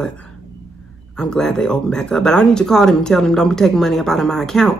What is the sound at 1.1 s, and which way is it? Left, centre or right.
Speech, centre.